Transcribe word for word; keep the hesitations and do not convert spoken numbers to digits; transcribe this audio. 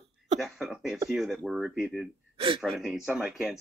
definitely a few that were repeated in front of me. Some I can't.